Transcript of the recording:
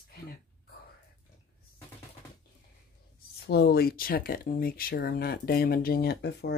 Kind of slowly check it and make sure I'm not damaging it before